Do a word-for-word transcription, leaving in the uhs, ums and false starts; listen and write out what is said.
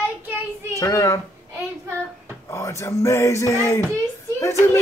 Casey. Turn around. Oh, it's amazing. It's amazing.